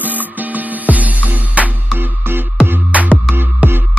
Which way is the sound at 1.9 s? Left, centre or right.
Right.